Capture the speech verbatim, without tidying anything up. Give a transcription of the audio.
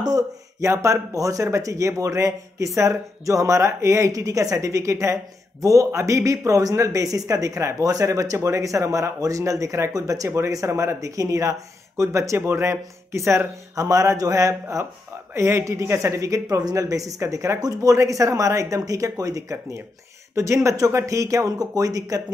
अब यहाँ पर बहुत सारे बच्चे ये बोल रहे हैं कि सर जो हमारा ए I T T का सर्टिफिकेट है वो अभी भी प्रोविजनल बेसिस का दिख रहा है। बहुत सारे बच्चे बोल रहे हैं कि सर हमारा ओरिजिनल दिख रहा है, कुछ बच्चे बोल रहे हैं कि सर हमारा दिख ही नहीं रहा, कुछ बच्चे बोल रहे हैं कि सर हमारा जो है ए I T T का certificate provisional basis का दिख रहा है, कुछ बोल रहे हैं कि सर हमारा एकदम ठीक है, कोई दिक्कत नहीं है। तो जिन बच्चों का ठीक है उनको कोई दिक्कत नहीं।